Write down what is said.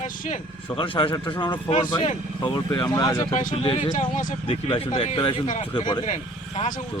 সকাল 7:30টার সময় আমরা খবর পাই। খবর পেয়ে আমরা যথারীতি ফিল্ডে এসে দেখি বাইসনটা, একটা বাইসন চোখে পড়ে। তো।